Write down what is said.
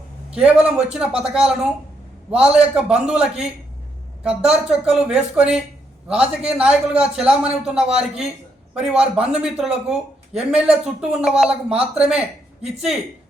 కేవలం వచ్చిన పథకాలను వాళ్ళ యొక్క బంధువులకి కద్దారు చొక్కలు వేసుకొని రాజకీయ నాయకులుగా చెలామణి వారికి, మరి వారి బంధుమిత్రులకు, ఎమ్మెల్యే చుట్టూ ఉన్న వాళ్ళకు మాత్రమే ఇచ్చి.